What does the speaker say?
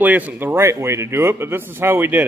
Isn't the right way to do it, but this is how we did it.